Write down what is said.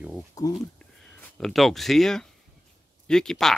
You're good. The dog's here. Yuki.